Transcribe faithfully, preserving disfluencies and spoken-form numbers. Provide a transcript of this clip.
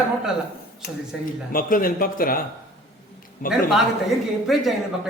ನೋಡ್ಕೊಳ್ಳಲ್ಲ, ಸರಿ ಸರಿ ಇಲ್ಲ. ಮಕ್ಕಳು ನೆನಪಾಗ್ತಾರಾ? ಮಕ್ಕಳು? ನೆನಪಾಗುತ್ತೆ. ಏನಕ್ಕೆ ಪ್ರಯೋಜನ ಇಲ್ಲ ಮಕ್ಕಳು.